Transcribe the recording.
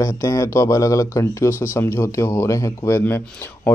रहते हैं। तो अब अलग अलग कंट्रियों से समझौते हो रहे हैं कुवैत में। और।